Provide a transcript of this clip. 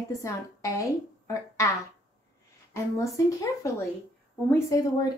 The sound A or A. And listen carefully when we say the word